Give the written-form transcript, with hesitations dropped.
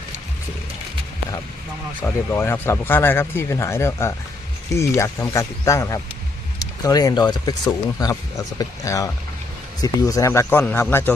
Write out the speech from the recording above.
โอเค นะครับ ก็เรียบร้อยนะครับสำหรับลูกค้านะครับที่เป็นหายเรื่อง ที่อยากทำการติดตั้งนะครับ เครื่องเล่น Android สเปคสูงนะครับสเปคCPU Snapdragon นะครับหน้าจอ